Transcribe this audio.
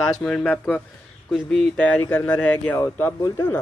Last moment में आपको कुछ भी तैयारी करना रह गया हो तो आप बोलते हो ना।